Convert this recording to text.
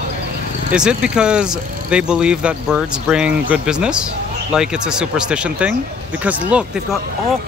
Is it because they believe that birds bring good business? Like it's a superstition thing? Because look, they've got all